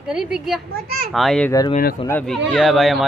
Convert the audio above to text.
घर ही बिक गया। हाँ ये घर मैंने सुना बिक गया है भाई हमारा।